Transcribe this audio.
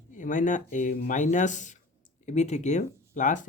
A minus AB থেকে plus.